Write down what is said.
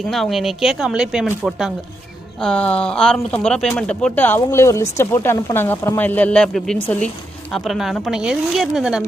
அவங்க என்னை கேட்காமலே பேமெண்ட் போட்டாங்க. 650 ரூபா பேமெண்ட்டை போட்டு அவங்களே ஒரு லிஸ்ட்டை போட்டு அனுப்புனாங்க. அப்புறமா இல்லை இல்லை அப்படி இப்படின்னு சொல்லி அப்புறம் நான் அனுப்பினேன். எங்கேருந்து இந்த